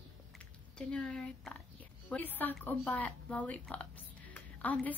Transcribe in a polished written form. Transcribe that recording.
Don't know, but yeah. What is suck or bite lollipops? This